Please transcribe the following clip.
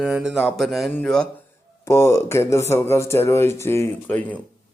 വേണ്ടി 40,000 രൂപ ഇപ്പോൾ കേന്ദ്ര സർക്കാർ ചെലവഴിച്ച് കഴിഞ്ഞു.